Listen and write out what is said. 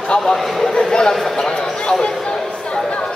啊，无，我人是别人偷的。